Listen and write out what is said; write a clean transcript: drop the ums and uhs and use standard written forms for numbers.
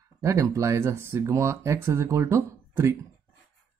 That implies sigma x is equal to 3.